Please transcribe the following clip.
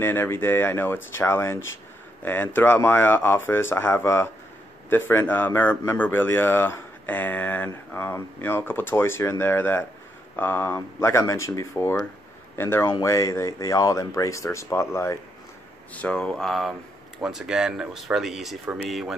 In every day, I know it's a challenge. And throughout my office, I have different memorabilia and a couple toys here and there that, like I mentioned before, in their own way, they all embrace their spotlight. So once again, it was fairly easy for me when